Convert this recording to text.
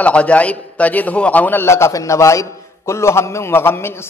अजाइब तजिदहु औनन लका फिन नवाइब कुल्लु हम्मिन व गम्मिन।